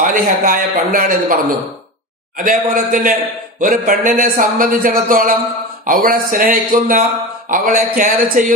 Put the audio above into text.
സാലിഹത്തായ പെണ്ണാണ് എന്ന് പറഞ്ഞു. അതേപോലെ തന്നെ ഒരു പെണ്ണിനെ സംബന്ധിച്ചിടത്തോളം അവളെ സ്നേഹിക്കുന്ന, അവളെ കെയർ ചെയ്യുന്ന